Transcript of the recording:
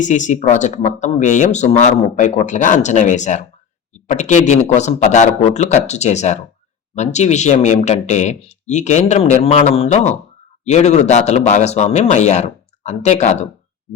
NBCC project మొత్తం వ్యయం సుమారు 30 కోట్లుగా అంచనా వేశారు. ఇప్పటికే దీనికోసం 16 కోట్లు ఖర్చు చేశారు. మంచి విషయం ఏమిటంటే ఈ కేంద్రం నిర్మాణంలో 7 దాతలు భాగస్వామ్యం అయ్యారు. అంతేకాదు,